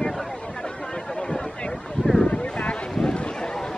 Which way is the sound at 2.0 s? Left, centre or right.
Left.